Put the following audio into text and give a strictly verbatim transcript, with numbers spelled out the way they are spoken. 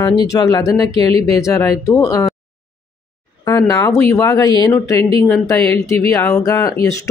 ನಿಜವಾಗ್ಲೂ ಅದನ್ನು ಕೇಳಿ ಬೇಜಾರಾಯಿತು. ನಾವು ಇವಾಗ ಏನು ಟ್ರೆಂಡಿಂಗ್ ಅಂತ ಹೇಳ್ತೀವಿ, ಆವಾಗ ಎಷ್ಟು.